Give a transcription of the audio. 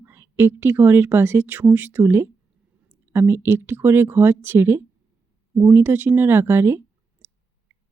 একটি ঘরের পাশে ছুঁচ তুলে আমি একটি করে ঘর ছেড়ে গুণিত চিহ্নের আকারে।